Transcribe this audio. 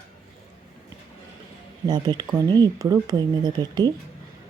ఇలా పెట్టుకొని ఇప్పుడు పొయ్యి మీద పెట్టి.